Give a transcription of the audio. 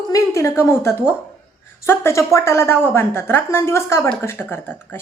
मेहनतीनं कमवतात व स्वतःच्या पोटाला दावं बांधतात, रात्रंदिवस काबाड कष्ट करतात.